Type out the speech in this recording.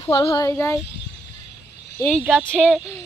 ফল হয়ে যায় এই গাছে।